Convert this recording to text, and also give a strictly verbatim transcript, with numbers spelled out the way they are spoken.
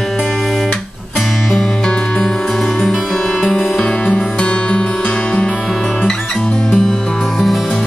(no speech)